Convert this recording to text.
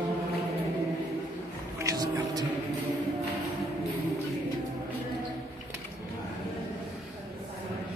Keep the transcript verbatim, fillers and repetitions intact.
Which is empty.